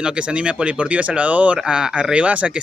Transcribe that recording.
Que se anime a Polideportivo El Salvador, a Rebaza, que